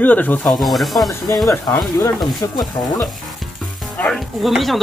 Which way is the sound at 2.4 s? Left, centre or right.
Left.